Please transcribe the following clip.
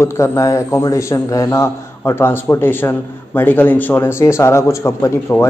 खुद करना है। एकोमोडेशन, रहना और transportation, medical insurance, ये सारा कुछ कंपनी प्रोवाइड।